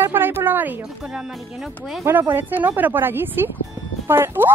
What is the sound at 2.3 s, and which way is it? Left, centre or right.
A woman's voice, right.